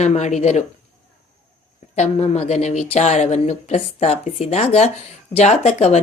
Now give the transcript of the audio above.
ಮಾಡಿದರು. ತಮ್ಮ ಮಗನ ವಿಚಾರವನ್ನು ಪ್ರಸ್ತಾಪಿಸಿದಾಗ ಜಾತಕವನ್ನು.